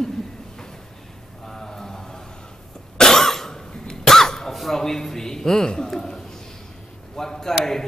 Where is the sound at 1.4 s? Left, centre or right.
Centre.